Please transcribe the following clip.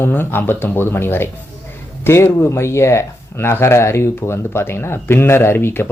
3:59 மணி வரை. தேர்வு மைய நகர அறிவிப்பு வந்து பார்த்திங்கன்னா பின்னர் அறிவிக்கப்படும்.